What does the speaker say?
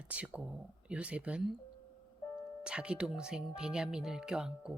마치고 요셉은 자기 동생 베냐민을 껴안고